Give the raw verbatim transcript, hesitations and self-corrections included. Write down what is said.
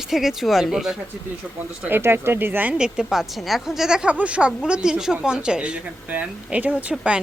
থেকে চুয়াল্লিশ। দেখাচ্ছি তিনশো পঞ্চাশ টাকা। এটা একটা ডিজাইন দেখতে পাচ্ছেন। এখন যে দেখাবো সবগুলো তিনশো পঞ্চাশ। এই দেখেন প্যান্ট, এটা হচ্ছে প্যান্ট।